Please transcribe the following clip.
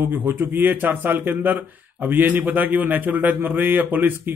की हो चुकी है 4 साल के अंदर। अब ये नहीं पता कि वो नेचुरल डेथ मर रही है या पुलिस की।